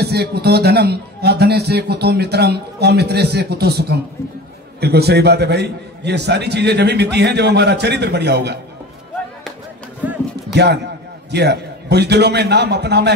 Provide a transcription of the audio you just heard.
से कुतो धनम, अधने से कुतो मित्रम, अमित्रे से कुतो सुखम। बिल्कुल सही बात है भाई। ये सारी चीजें जब ही मिलती हैं जब हमारा चरित्र बढ़िया होगा। ज्ञान, जी हाँ, बुजदिलों में नाम अपना मैं।